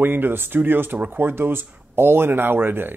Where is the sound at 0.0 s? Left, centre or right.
Right.